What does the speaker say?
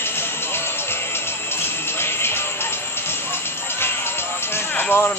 I'm on.